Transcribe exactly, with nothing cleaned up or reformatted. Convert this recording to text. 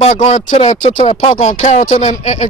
About going to that to, to that park on Carrollton and, and, and.